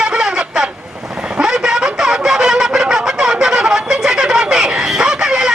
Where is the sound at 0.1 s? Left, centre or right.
Centre.